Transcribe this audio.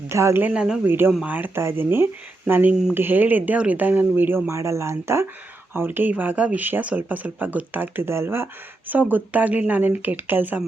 ಇದ್ದಾಗಲೇ ನಾನು ವೀಡಿಯೋ ಮಾಡ್ತಾಯಿದ್ದೀನಿ. ನಾನು ನಿಮಗೆ ಹೇಳಿದ್ದೆ, ಅವ್ರು ಇದ್ದಾಗ ನಾನು ವೀಡಿಯೋ ಮಾಡಲ್ಲ ಅಂತ. ಅವ್ರಿಗೆ ಇವಾಗ ವಿಷಯ ಸ್ವಲ್ಪ ಸ್ವಲ್ಪ ಗೊತ್ತಾಗ್ತಿದೆ ಅಲ್ವಾ? ಸೊ ಗೊತ್ತಾಗಲಿ, ನಾನೇನು ಕೆಟ್ಟ ಕೆಲಸ.